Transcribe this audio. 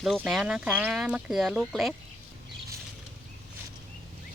ลูกแล้วนะคะมะเขือลูกเล็ก